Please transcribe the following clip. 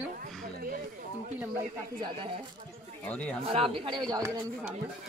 इनकी लंबाई काफी ज्यादा है। और ये और आप भी खड़े हो जाओ जरा इनके सामने।